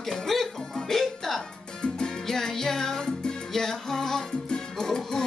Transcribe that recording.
Qué rico, mamita. Yeah, huh.